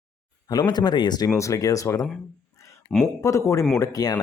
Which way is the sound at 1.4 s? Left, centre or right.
Left.